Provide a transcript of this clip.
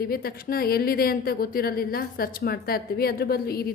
ತಕ್ಷಣ ಎಲ್ಲಿದೆ ಅಂತ ಗೊತ್ತಿರಲಿಲ್ಲ, ಸರ್ಚ್ ಮಾಡ್ತಾ ಇರ್ತೀವಿ. ಅದ್ರ ಬದಲು ಈ ರೀತಿ.